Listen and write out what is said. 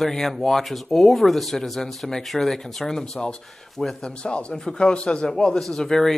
Hand watches over the citizens to make sure they concern themselves with themselves. And Foucault says that, well, this is a very